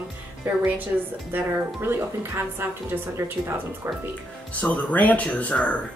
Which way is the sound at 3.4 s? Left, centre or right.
Right.